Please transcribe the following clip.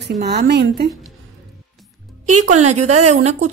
Aproximadamente. Y con la ayuda de una cuchara.